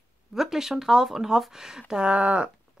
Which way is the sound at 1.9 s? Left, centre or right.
Right.